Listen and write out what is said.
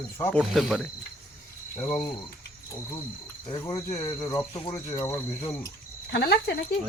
পড়তে পারে। এবং ও খুব এ করেছে, এটা রপ্ত করেছে, আমার ভীষণ। ঠান্ডা লাগছে নাকি?